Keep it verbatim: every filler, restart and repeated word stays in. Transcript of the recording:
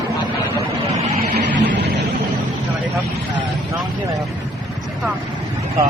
สวัสดีครับอ่าน้องชื่ออะไรครับ ชื่อตอง ตอง.